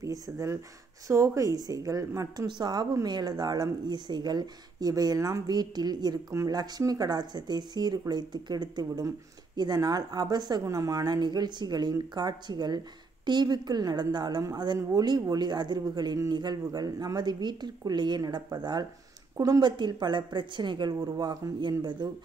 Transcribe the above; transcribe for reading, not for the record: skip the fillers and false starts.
பேசுதல், சோக இசைகள் மற்றும் சாவு மேளதாளம் இசைகள் இவையெல்லாம் வீட்டில் இருக்கும் லக்ஷ்மி கடாட்சத்தை சீர்குலைத்து கெடுத்துவிடும். இதனால் அபசகுணமான நிகழ்ச்சிகளின் காட்சிகள் டிவிக்குள் நடந்தாலும் அதன் ஒளி ஒளி அதிர்வுகளின் நிகழ்வுகள் நமது வீட்டிற்குள்ளேயே நடப்பதால் குடும்பத்தில் பல பிரச்சனைகள் உருவாகும் என்பது.